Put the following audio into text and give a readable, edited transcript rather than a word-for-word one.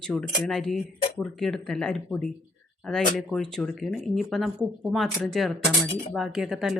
കൊടുക്കുകയാണ്. അരി കുറുക്കിയെടുത്തല്ല അരിപ്പൊടി അത് അതിലേക്ക് ഒഴിച്ചു കൊടുക്കുകയാണ്. ഇനിയിപ്പോൾ നമുക്ക് ഉപ്പ് മാത്രം ചേർത്താൽ മതി. ബാക്കിയൊക്കെ തലേ.